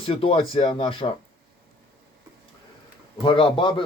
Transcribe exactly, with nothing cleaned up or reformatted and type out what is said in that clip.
Ситуація наша гора Баби.